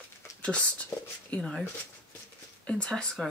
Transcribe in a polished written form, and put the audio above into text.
Just, you know, in Tesco.